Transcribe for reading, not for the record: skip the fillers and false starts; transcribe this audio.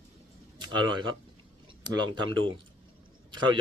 อร่อยครับ ลองทำดู ข้าว